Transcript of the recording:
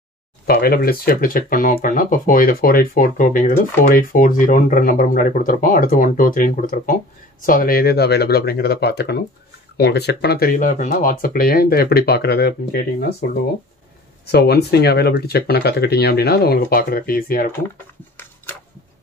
இப்போ available list எப்படி check பண்ணோம் அப்படின்னா, இப்போ இது 4842 அப்படிங்கிறது 4840ன்ற நம்பர் முன்னாடி கொடுத்துருப்போம், அடுத்து 123ன்னு கொடுத்துருப்போம். ஸோ அதில் எது எது அவைலபிள் அப்படிங்கிறத பார்த்துக்கணும். உங்களுக்கு செக் பண்ண தெரியல அப்படின்னா வாட்ஸ்அப்லேயே இந்த எப்படி பார்க்குறது அப்படின்னு கேட்டிங்கன்னா சொல்லுவோம். ஸோ ஒன்ஸ் நீங்கள் அவைலபிலிட்டி செக் பண்ண கற்றுக்கிட்டீங்க அப்படின்னா அது உங்களுக்கு பார்க்குறதுக்கு ஈஸியாக இருக்கும்.